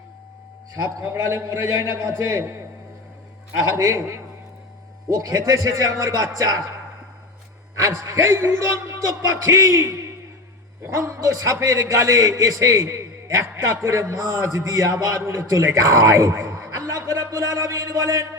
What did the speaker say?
সাপ কামড়ালে মরে যায় না বাঁচে? আহারে, ও খেতে এসেছে আমার বাচ্চা, আর সেই উড়ন্ত পাখি অন্ধ সাপের গালে এসে একটা করে মাছ দিয়ে আবার উড়ে চলে যায়। আল্লাহ রাব্বুল আলামিন বলেন।